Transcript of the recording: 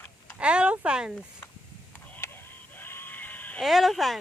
Elephants. Elephant.